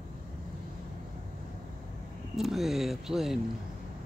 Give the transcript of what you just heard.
Hey, a plane.